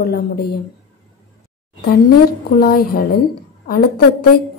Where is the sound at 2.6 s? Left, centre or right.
Left.